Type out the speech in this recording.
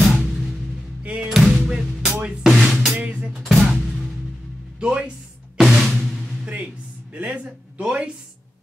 4. E 1, E 2, E 3, E 4. 2, E 3, beleza? 2.